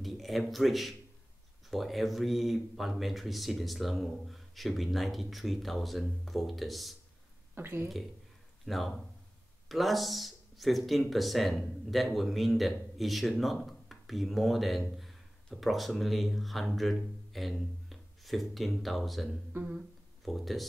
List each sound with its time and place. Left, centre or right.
0.0 s speech: centre
7.5 s speech: right
8.6 s speech: centre
19.5 s humming: centre
20.2 s speech: centre